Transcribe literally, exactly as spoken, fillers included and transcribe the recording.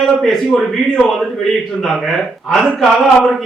பேசி ஒரு வீடியோ வந்துட்டு வெளியிட்டு இருந்தாங்க. அதுக்காக அவருக்கு.